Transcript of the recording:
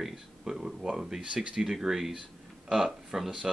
What would be 60 degrees up from the